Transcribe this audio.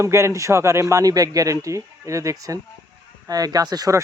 Guarantee সহকারে, money back guarantee. এই যে দেখছেন, গাছে সরাসরি।